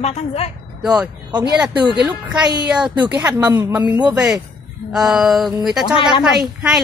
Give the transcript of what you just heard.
3 tháng rưỡi. Rồi, có nghĩa là từ cái lúc khay, từ cái hạt mầm mà mình mua về, người ta cho ra khay hai.